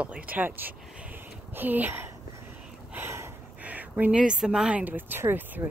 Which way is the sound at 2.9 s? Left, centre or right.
Right.